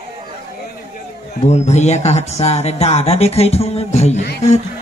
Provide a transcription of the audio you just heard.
बोल भैया का हट सारे दादा देखा हूँ मैं भैया।